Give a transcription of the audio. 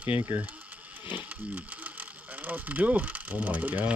Anchor. Dude. I don't know what to do. Oh my god.